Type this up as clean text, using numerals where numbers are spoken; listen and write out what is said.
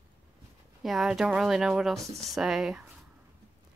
Yeah, I don't really know what else to say.